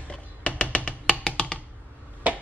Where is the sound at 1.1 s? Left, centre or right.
Centre.